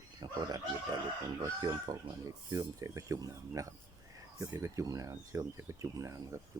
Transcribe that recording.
แล้วก็ดัดหลุดดัดหลุดผมก็เชื่อมออกมาเชื่อมเสร็จก็จุ่มน้ำนะครับ เชื่อมเสร็จก็จุ่มน้ำเชื่อมเสร็จก็จุ่มน้ำนะครับจุ่ม